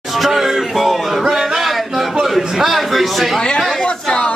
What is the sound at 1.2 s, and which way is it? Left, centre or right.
Music, centre.